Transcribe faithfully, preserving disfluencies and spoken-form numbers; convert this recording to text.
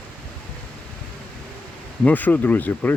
Ну що, друзі,